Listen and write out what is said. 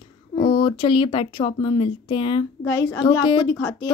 और चलिए pet shop में मिलते हैं। गाइस अभी आपको दिखाते हैं।